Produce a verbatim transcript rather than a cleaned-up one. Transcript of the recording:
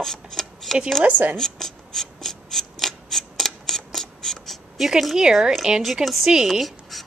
If you listen, you can hear and you can see.